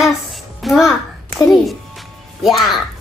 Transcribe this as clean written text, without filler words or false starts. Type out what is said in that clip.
Раз, два, три. Я.